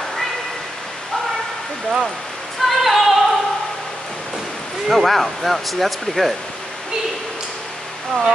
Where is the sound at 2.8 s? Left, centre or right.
Centre.